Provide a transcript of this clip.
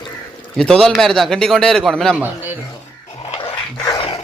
இது தொதல் மாதிரி தான் கிண்டி கொண்டே இருக்கணும் நம்ம. இருக்கும்.